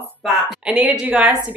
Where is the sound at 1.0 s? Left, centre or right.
Centre.